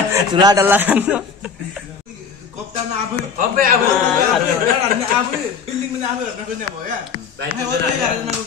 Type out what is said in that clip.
झुला डल्ला खान्छ। कप्तान आफै, आफै फिल्डिङ पनि आफै हेर्न खोज्ने भयो क्या।